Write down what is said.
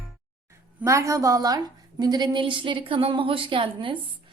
Merhabalar, Münire'nin El İşleri kanalıma hoş geldiniz.